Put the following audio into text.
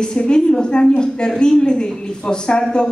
Se ven los daños terribles del glifosato.